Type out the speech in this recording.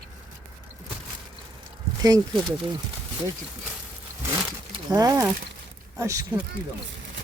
Thank you bebeğim. Şey çıkmış. Yeni çıkmış. Ha. Aşkım. Sıcak değil ama.